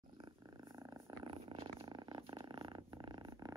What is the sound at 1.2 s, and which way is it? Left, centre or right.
Purr, right.